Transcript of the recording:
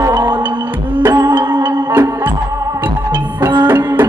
น ฟัง